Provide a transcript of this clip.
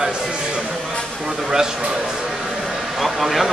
System for the restaurants. On the